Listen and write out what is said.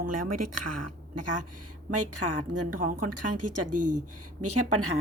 แล้วไม่ได้ขาดนะคะ ไม่ขาดเงินทองค่อนข้างที่จะดี มีแค่ปัญหา